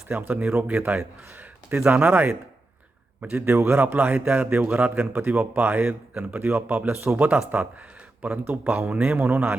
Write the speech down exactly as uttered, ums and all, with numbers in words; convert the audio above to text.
ते आमचा निरोप घेत आहेत. ते जाणार आहेत. म्हणजे देवघर आपलं आहे, त्या देवघरात गणपती बाप्पा आहेत, गणपती बाप्पा आपल्यासोबत असतात, परंतु पाहुणे म्हणून आले.